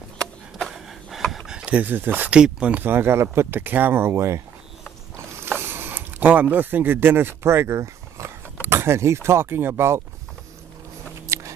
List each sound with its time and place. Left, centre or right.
0.7 s a sound: centre
2.8 s speech: right
5.1 s mechanisms: right
5.5 s speech: right
11.2 s music: right